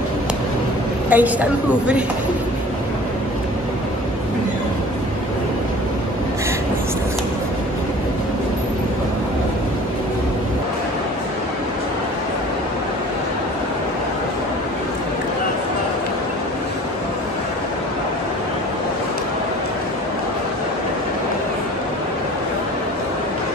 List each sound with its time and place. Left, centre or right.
1.1 s a woman's voice: centre